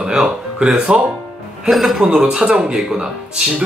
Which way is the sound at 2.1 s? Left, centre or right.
Right.